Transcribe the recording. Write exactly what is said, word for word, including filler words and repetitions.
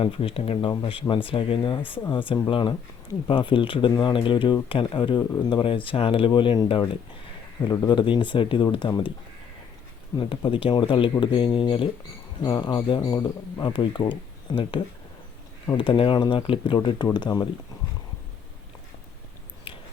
കൺഫ്യൂഷനൊക്കെ ഉണ്ടാവും. പക്ഷെ മനസ്സിലാക്കി കഴിഞ്ഞാൽ സിമ്പിളാണ്. ഇപ്പോൾ ആ ഫിൽറ്റർ ഇടുന്നതാണെങ്കിൽ ഒരു ഒരു എന്താ പറയുക, ചാനൽ പോലെ ഉണ്ട് അവിടെ. അതിലോട്ട് വെറുതെ ഇൻസേർട്ട് ചെയ്ത് കൊടുത്താൽ മതി. എന്നിട്ട് പതുക്കെ അങ്ങോട്ട് തള്ളി കൊടുത്തു കഴിഞ്ഞ് കഴിഞ്ഞാൽ അത് അങ്ങോട്ട് പോയിക്കോളും. എന്നിട്ട് അവിടെ തന്നെ കാണുന്ന ആ ക്ലിപ്പിലോട്ട് ഇട്ട് കൊടുത്താൽ മതി.